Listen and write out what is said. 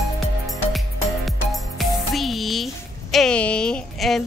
Z, A, and